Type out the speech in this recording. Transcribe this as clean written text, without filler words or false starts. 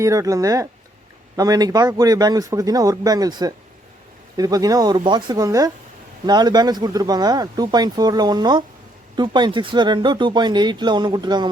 ஈரோட்லேருந்து நம்ம இன்றைக்கி பார்க்கக்கூடிய பேங்கிள்ஸ் பார்த்தீங்கன்னா ஒர்க் பேங்கிள்ஸு. இது பார்த்தீங்கன்னா ஒரு பாக்ஸுக்கு வந்து 4 பேங்கிள்ஸ் கொடுத்துருப்பாங்க. 2.4ல் 1, 2.6ல் 2, 2.8ல் 1 கொடுத்துருக்காங்க.